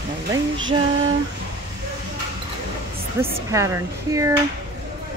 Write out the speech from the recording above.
Malaysia. It's this pattern here.